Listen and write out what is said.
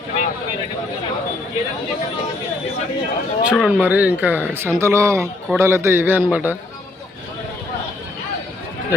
చూడండి మరి ఇంకా సంతలో కోడలు అయితే ఇవే అనమాట.